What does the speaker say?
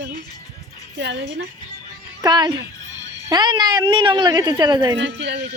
কার? হ্যাঁ না, এমনি নখ লেগেছে, চলা যায়নি।